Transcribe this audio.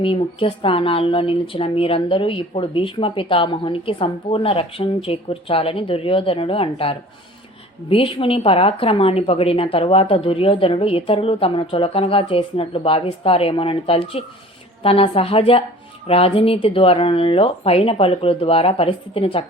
మీ ముఖ్య స్థానాల్లో నిలిచిన మీరందరూ ఇప్పుడు భీష్మ పితామహునికి సంపూర్ణ రక్షణ చేకూర్చాలని దుర్యోధనుడు అంటారు. భీష్ముని పరాక్రమాన్ని పొగిడిన తరువాత దుర్యోధనుడు ఇతరులు తమను చులకనగా చేసినట్లు భావిస్తారేమోనని తలిచి తన సహజ రాజనీతి ధోరణిలో పైన పలుకుల ద్వారా పరిస్థితిని చక్క.